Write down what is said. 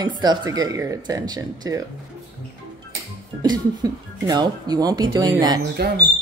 Stuff to get your attention too. No, you won't be doing that. You almost got me.